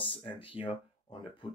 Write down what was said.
And here on the put.